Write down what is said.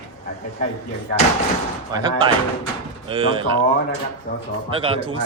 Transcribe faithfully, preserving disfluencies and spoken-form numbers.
ใกล้ๆเคียงกัน หอยทั้งไต เออ สสนะครับสส แล้วก็ถุง